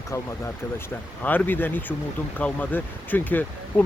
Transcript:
Kalmadı arkadaşlar. Harbiden hiç umudum kalmadı. Çünkü bu